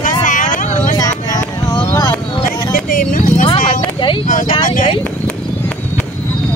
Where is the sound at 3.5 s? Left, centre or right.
Left.